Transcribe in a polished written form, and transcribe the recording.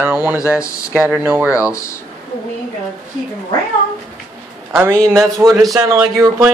I don't want his ass scattered nowhere else. Well, we ain't gonna keep him around. I mean, that's what it sounded like you were planning.